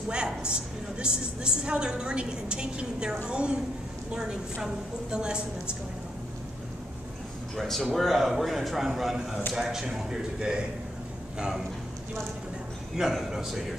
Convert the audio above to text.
Webs. You know, this is how they're learning and taking their own learning from the lesson that's going on. Right, so we're going to try and run a back channel here today. You want me to go that way? No, stay here.